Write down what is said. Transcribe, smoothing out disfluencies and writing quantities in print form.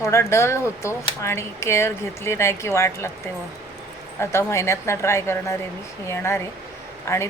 थोडा डल होतो आणि केअर घेतली नाही की वाट लागते मग. आता महिन्यातनं ट्राय करणार आहे मी, येणार आहे. आणि.